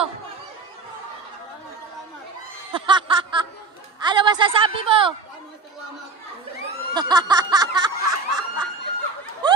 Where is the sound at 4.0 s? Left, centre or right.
Centre.